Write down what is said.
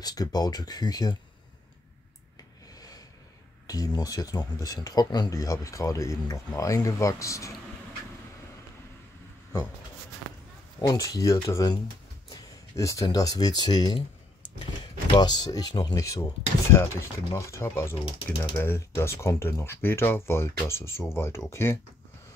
Selbstgebaute Küche. Die muss jetzt noch ein bisschen trocknen. Die habe ich gerade eben noch mal eingewachst. Ja. Und hier drin ist denn das WC, was ich noch nicht so fertig gemacht habe. Also generell, das kommt dann noch später, weil das ist soweit okay.